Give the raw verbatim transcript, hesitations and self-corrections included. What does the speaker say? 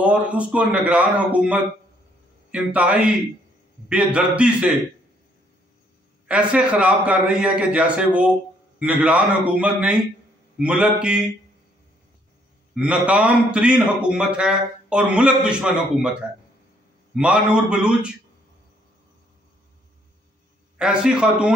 और उसको निगरान हुकूमत इंतहाई बेदर्दी से ऐसे ख़राब कर रही है कि जैसे वो निगरान हुकूमत नहीं, मुल्क की नाकाम तरीन हुकूमत है और मुल्क दुश्मन हुकूमत है। माहनूर बलूच ऐसी खातून।